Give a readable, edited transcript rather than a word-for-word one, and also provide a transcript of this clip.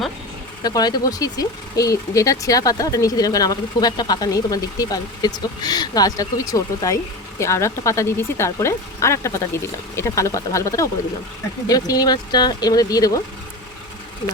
তা কড়াইতে বসিয়েছি, এই যেটা ছেঁড়া পাতা ওটা নিচে দিলাম, কারণ আমার কাছে খুব একটা পাতা নেই, তোমরা দেখতেই পাচ্ছ গাছটা খুবই ছোট, তাই আরও একটা পাতা দিয়ে দিয়েছি, তারপরে আর একটা পাতা দিয়ে দিলাম। এটা ভালো পাতা, ভালো পাতাটা উপরে দিলাম। এবার চিংড়ি মাছটা এর মধ্যে দিয়ে দেবো।